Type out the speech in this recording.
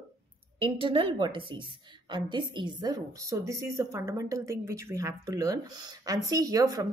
internal vertices and this is the root. So this is the fundamental thing which we have to learn. And see here, from